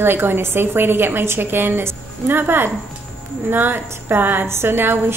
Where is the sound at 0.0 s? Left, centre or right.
Right.